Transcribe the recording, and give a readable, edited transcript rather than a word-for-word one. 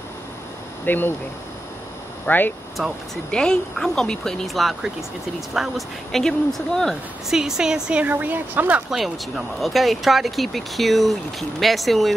They moving, right? So today I'm gonna be putting these live crickets into these flowers and giving them to Lana. Seeing her reaction. I'm not playing with you no more, okay? Try to keep it cute. You keep messing with